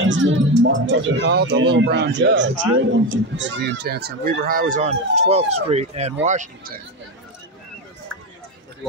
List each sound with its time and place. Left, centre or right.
0.0 s speech: right